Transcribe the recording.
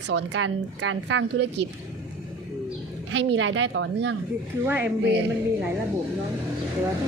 สอนการสร้างธุรกิจ ให้มีรายได้ต่อเนื่อง คือว่าแอมเวย์มันมีหลายระบบเนาะแต่ว่า